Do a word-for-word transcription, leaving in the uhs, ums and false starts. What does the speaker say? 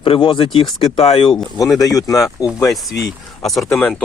Привозить їх з Китаю. Вони дають на увесь свій асортимент.